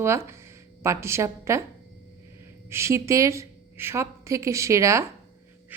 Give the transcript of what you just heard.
পাটিসাপটা শীতের সব থেকে সেরা।